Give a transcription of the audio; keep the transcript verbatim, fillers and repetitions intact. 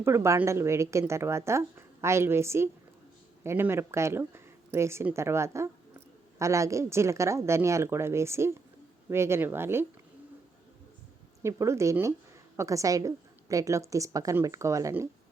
ఇప్పుడు బాండలు వేడెక్కిన తర్వాత ఆయిల్ వేసి ఎండుమిరపకాయలు వేసిన తర్వాత అలాగే జీలకర్ర, ధనియాలు కూడా వేసి వేగనివ్వాలి. ఇప్పుడు దీన్ని ఒక సైడు ప్లేట్లోకి తీసి పక్కన పెట్టుకోవాలండి.